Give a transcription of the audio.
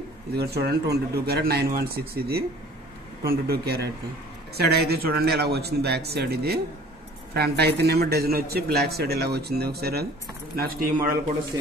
ఇది కూడా చూడండి, 22 క్యారెట్ 916. ఇది 22 carrot. Back side అయితే చూడండి ఇలా వచ్చింది బ్యాక్ సైడ్. ఇది ఫ్రంట్ అయితేనేమో డిజైన్ వచ్చి బ్యాక్ సైడ్ ఇలా వచ్చింది. ఒకసారి నెక్స్ట్ ఈ మోడల్ కూడా.